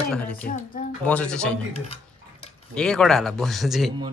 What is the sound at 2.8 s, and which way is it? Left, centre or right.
Speech, centre.